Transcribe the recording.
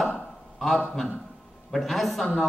Atman. But as son